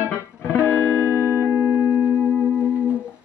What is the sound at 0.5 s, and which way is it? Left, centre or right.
Music, left.